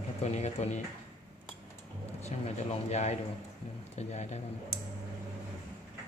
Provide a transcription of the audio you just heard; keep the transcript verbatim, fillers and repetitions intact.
ตัวนี้กับตัวนี้ ช่างเราจะลองย้ายดูจะย้ายได้ไหม